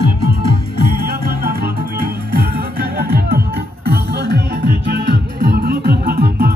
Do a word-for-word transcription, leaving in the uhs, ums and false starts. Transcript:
Güya bana bakmıyor, görüp. Allah'ı edeceğim, kurudu kanıma.